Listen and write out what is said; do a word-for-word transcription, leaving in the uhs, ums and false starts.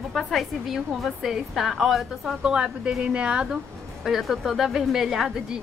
Vou passar esse vinho com vocês, tá? Ó, eu tô só com o lábio delineado. Eu já tô toda avermelhada de